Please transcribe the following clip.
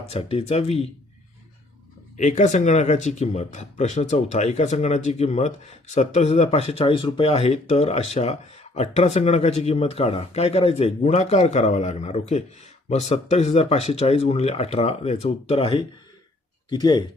साठीचा व्ही. एका संगणकाची किंमत, प्रश्न चौथा, एका संगणकाची किंमत 27,540 रुपये आहे, तर अशा 18 संगणकाची किंमत काढा. काय करायचं आहे? गुणाकार करावा लागणार. ओके, मग 27,540 गुणिले 18, याचं उत्तर आहे किती आहे?